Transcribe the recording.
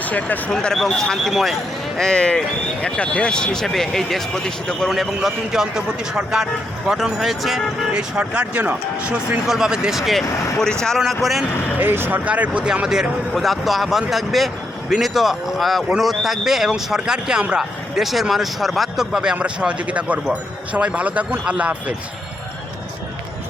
একটা সুন্দর এবং শান্তিময় একটা দেশ হিসেবে এই দেশ প্রতিষ্ঠিত করুন এবং নতুন যে অন্তর্বর্তী সরকার গঠন হয়েছে, এই সরকার যেন সুশৃঙ্খলভাবে দেশকে পরিচালনা করেন। এই সরকারের প্রতি আমাদের উদাত্ত আহ্বান থাকবে, বিনীত অনুরোধ থাকবে এবং সরকারকে আমরা দেশের মানুষ সর্বাত্মকভাবে আমরা সহযোগিতা করব। সবাই ভালো থাকুন, আল্লাহ হাফেজ।